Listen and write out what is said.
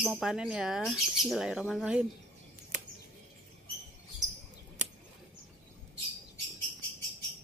Mau panen ya. Bismillahirrahmanirrahim.